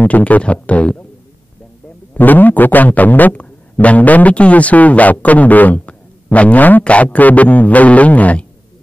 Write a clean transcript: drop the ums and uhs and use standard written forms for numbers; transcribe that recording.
Trên cây thập tự. Lính của quan tổng đốc bèn đem Đức Chúa Giêsu vào công đường và nhóm cả cơ binh vây lấy Ngài.